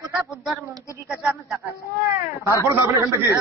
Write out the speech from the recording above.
কোথায় বুদ্ধের মন্দিরের কাছে আমি দেখা চাই। তারপরে যাবেন এখান থেকে?